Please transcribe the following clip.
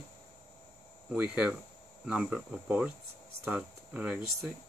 We have number of ports, start registry.